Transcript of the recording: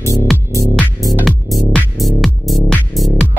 (no speech)